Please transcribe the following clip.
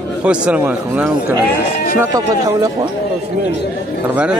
خويا السلام عليكم. الله يعاونك. شنو عطاوك هاد الحولي أخويا؟ 4000.